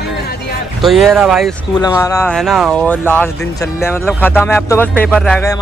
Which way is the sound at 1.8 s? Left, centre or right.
Centre.